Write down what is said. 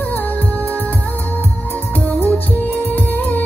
Cầu.